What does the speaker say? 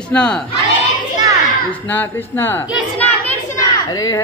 Krishna Krishna Krishna Krishna Krishna Hare.